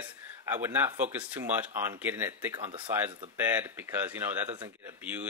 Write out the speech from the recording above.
I would not focus too much on getting it thick on the sides of the bed because, you know, that doesn't get abused.